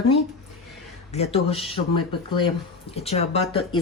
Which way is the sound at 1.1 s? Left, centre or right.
Left.